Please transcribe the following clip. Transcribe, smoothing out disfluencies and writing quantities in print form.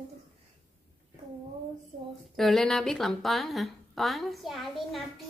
Rồi Lena biết làm toán hả? Toán. Ja, Lena.